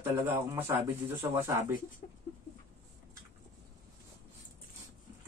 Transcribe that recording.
Talaga akong masabi dito sa wasabi.